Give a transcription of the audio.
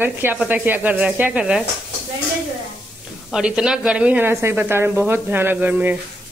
क्या पता क्या कर रहा है, क्या कर रहा है। और इतना गर्मी है ना, सही बता रहे हैं, बहुत भयानक गर्मी है।